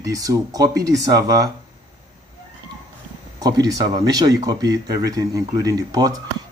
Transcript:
So copy the server, copy the server. Make sure you copy everything, including the port.